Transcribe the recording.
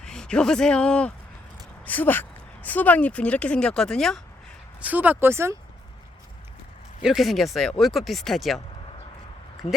이거 보세요. 수박잎은 이렇게 생겼거든요. 수박꽃은 이렇게 생겼어요. 오이꽃 비슷하죠? 근데